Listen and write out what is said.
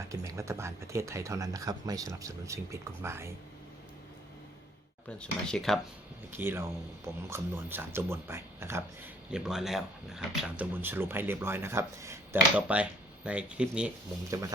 กินแบ่งรัฐบาลประเทศไทยเท่านั้นนะครับ ไม่สนับสนุนสิ่งผิดกฎหมาย เพื่อนสมาชิกครับเมื่อกี้ผมคำนวณ 3 ตัวบนไปนะครับ เรียบร้อยแล้วนะครับ3ตัวบนสรุปให้เรียบร้อยนะครับ แต่ต่อไปในคลิปนี้ผมจะมา